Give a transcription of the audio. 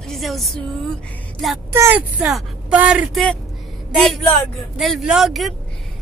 Oggi siamo su la terza parte del vlog.